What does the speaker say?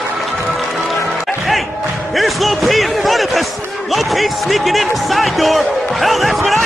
Hey, here's Low Ki in front of us. Low Ki sneaking in the side door. Hell, that's what I